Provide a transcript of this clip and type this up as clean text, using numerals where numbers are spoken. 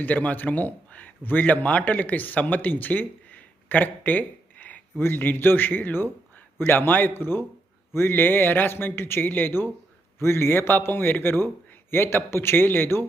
ధర్మాసనము వీళ్ళ మాటలకి సమ్మతించి కరెక్టే, వీళ్ళు నిర్దోషులు, వీళ్ళు అమాయకులు, వీళ్ళు ఏ హెరాస్మెంట్ చేయలేదు, వీళ్ళు ఏ పాపం ఎరగరు, ఏ తప్పు చేయలేదు.